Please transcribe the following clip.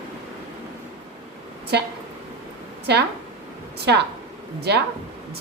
చ చ ఛ జ.